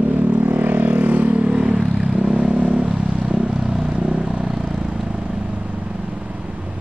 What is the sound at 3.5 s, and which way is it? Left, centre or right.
Vehicle, centre.